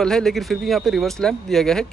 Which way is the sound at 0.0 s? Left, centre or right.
Centre.